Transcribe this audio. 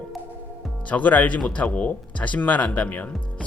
적을 알지 못하고 자신만 안다면.